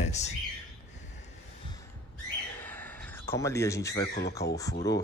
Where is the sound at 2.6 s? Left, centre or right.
Centre.